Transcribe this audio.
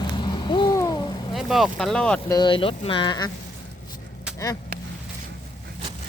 โอ้ไม่บอกตลอดเลยรถมาอ่ะ อ่ะ